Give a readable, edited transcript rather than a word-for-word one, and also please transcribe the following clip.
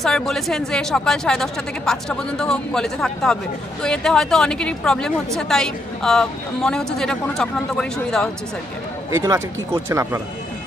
Sir বলেছেন যে সকাল 10:30 থেকে 5টা পর্যন্ত কলেজে থাকতে হবে, তো এতে হয়তো অনেকেরই প্রবলেম হচ্ছে, তাই মনে হচ্ছে যে এটা কোনো চক্রান্ত করেই সরিয়ে দেওয়া হচ্ছে স্যারকে। এই জন্য আজকে কি করছেন আপনারা?